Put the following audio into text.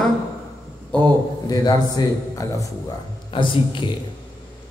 O de darse a la fuga. Así que